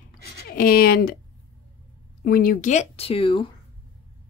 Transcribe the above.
And when you get to